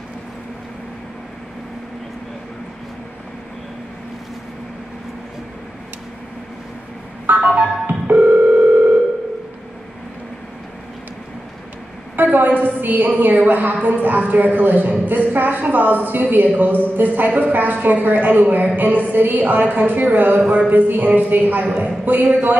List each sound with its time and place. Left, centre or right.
7.2 s music: right
8.1 s telephone: right
12.2 s a sound: right
12.6 s a woman's voice: right